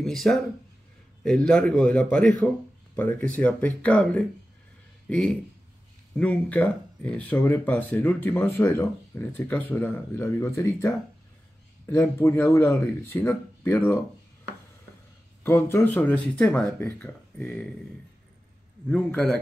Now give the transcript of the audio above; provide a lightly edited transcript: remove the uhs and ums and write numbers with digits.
Optimizar el largo del aparejo para que sea pescable y nunca sobrepase el último anzuelo, en este caso de la bigoterita, la empuñadura del reel. Si no, pierdo control sobre el sistema de pesca. Nunca la